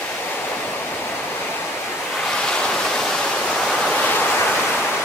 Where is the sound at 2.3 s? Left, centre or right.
Centre.